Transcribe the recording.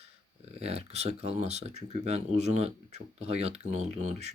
Eğer kısa kalmazsa, çünkü ben uzuna çok daha yatkın olduğunu düşünüyorum.